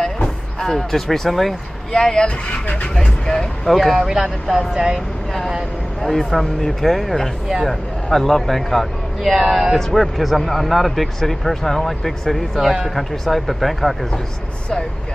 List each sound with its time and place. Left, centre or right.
0.6 s speech: centre
1.9 s speech: centre
2.2 s speech: left
3.3 s speech: centre
3.7 s speech: centre
6.0 s speech: centre
12.5 s speech: centre
12.9 s speech: centre